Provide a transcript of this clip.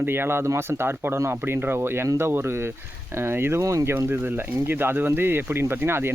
வந்து 7வது மாதம் தார் போடணும் அப்படின்ற எந்த ஒரு இதுவும் இங்கே வந்து இது இல்லை. இங்கே அது வந்து எப்படின்னு பார்த்தீங்கன்னா அது.